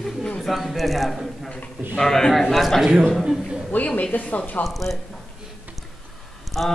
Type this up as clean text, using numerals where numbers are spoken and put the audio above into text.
Something did happen. All right. All right, last question. Will you make us sell chocolate?